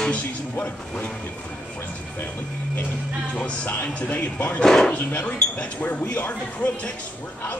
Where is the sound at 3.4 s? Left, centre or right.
Left.